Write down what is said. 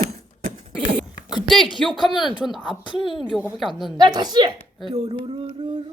그때 기억하면 전 아픈 기억밖에 안 나는데. 야, 다시. 네. 뾰로로로로.